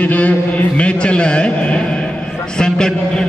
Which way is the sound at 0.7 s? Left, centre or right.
Centre.